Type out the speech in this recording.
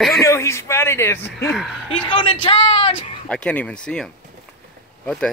Oh no, he spotted us. He's going to charge! I can't even see him. What the